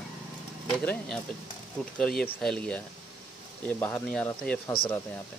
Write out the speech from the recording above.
देख रहे हैं यहाँ पे टूट कर ये फैल गया है, तो ये बाहर नहीं आ रहा था, ये फंस रहा था यहाँ पे।